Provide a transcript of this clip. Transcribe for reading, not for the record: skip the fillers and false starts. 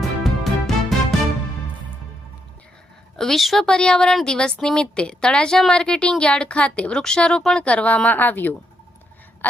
વિશ્વ પર્યાવરણ દિવસ નિમિત્તે તળાજા માર્કેટિંગ યાર્ડ ખાતે વૃક્ષારોપણ કરવામાં આવ્યું.